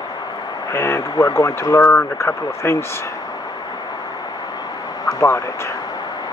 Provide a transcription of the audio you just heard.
And we're going to learn a couple of things about it.